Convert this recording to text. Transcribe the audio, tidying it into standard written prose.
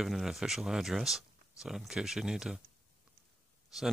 Given an official address, so in case you need to send.